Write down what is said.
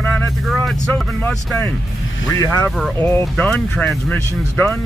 On at the garage, so Mustang. We have her all done, transmission's done.